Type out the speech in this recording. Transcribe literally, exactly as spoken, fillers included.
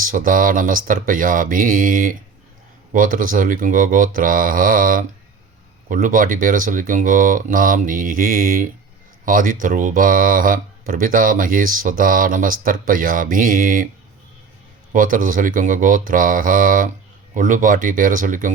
ஸ்வதா நமஸ்தர்ப்பயாமி. கோத்திரத்தை சொல்லிக்கோங்கோ. கோத்ராக கொள்ளுப்பாட்டி பேரை சொல்லிக்கோங்கோ. நாம் நீஹி ஆதித்தரூபாக பிரபிதாமகி ஸ்வதா நமஸ்தர்ப்பயாமி. கோத்திரத்தை சொல்லிக்கோங்க. கோத்ராக கொள்ளுப்பாட்டி பேரை சொல்லிக்கோங்க.